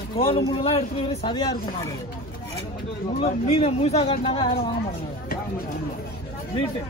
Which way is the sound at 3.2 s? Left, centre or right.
Left.